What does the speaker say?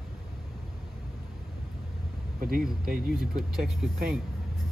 But these, they usually put textured paint.